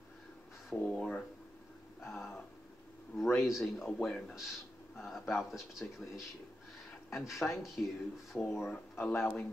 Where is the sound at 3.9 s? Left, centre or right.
Centre.